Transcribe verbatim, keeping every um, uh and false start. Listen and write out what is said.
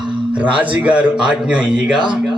రాజుగారు ఆజ్ఞ ఇయ్యగా.